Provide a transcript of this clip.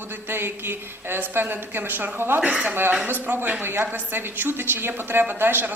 Будуть деякі з певними такими шероховатостями, але ми спробуємо якось це відчути, чи є потреба далі.